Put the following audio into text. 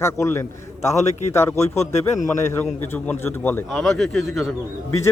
করলেন, তাহলে কি তার কৈফিয়ত দেবেন? মানে এরকম কিছু যদি বলে। আমাকে কে জিজ্ঞাসা করবে? বিজেপি।